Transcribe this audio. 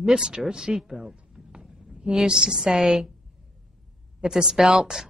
Mr. Seatbelt. He used to say, if this belt